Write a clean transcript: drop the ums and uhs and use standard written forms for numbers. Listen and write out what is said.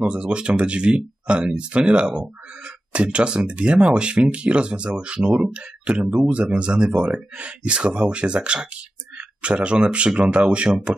Ze złością we drzwi, ale nic to nie dało. Tymczasem dwie małe świnki rozwiązały sznur, którym był zawiązany worek, i schowały się za krzaki. Przerażone przyglądały się.